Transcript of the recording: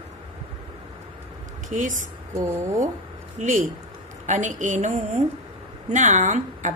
ખિસકોલી અને એનું નામ.